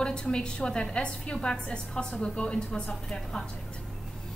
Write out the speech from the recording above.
Order to make sure that as few bugs as possible go into a software project.